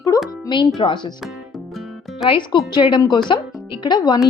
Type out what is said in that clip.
ఇప్పుడు main process. Rice cook చేయడం కోసం ఇక్కడ 1